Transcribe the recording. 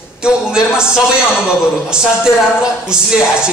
त्यो उमेरमा सबै अनुभवहरू असाध्यै राम्रा, उसले हासिल।